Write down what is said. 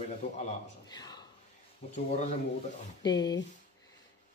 Vielä tuo alaosa. Mut suora se muuten on. Niin.